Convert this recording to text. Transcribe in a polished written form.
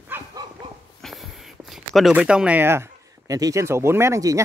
Con đường bê tông này hiển thị trên sổ 4 m anh chị nhé.